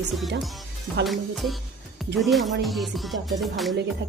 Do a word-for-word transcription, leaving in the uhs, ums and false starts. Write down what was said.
রেসিপিটা ভালো লেগেছে। যদি আমার এই রেসিপিটা আপনাদের ভালো লেগে থাকে।